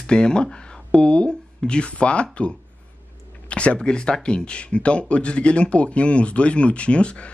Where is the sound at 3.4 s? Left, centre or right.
Left.